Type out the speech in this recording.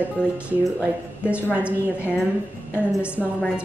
Like really cute. Like this reminds me of him, and then the smell reminds